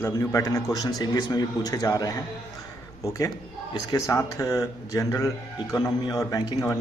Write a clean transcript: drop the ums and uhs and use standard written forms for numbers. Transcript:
मतलब new pattern के question English में भी पूछे जा रहे हैं। ओके, इसके साथ जनरल इकोनॉमी और बैंकिंग।